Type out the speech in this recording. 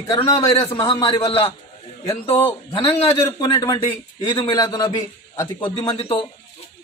Corona virus మహమ్మారి వల్ల ఎంతో ఘనంగా జరుపుకునేటువంటి ఈద్ మిలాదు నబీ అతి కొద్ది మందితో.